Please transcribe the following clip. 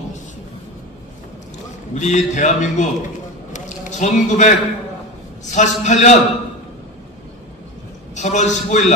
우리 대한민국 1948년 8월 15일.